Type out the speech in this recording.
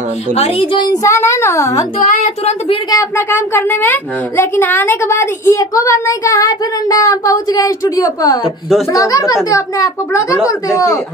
और ये जो इंसान है ना, हम तो आए हैं तुरंत भीड़ गए अपना काम करने में, लेकिन आने के बाद एको बार नहीं कहा हाय फिर अंडा हम पहुंच गए स्टूडियो पर। तो दोस्तों, ब्लॉगर बोलते हो अपने आप को, ब्लॉगर बोलते हो।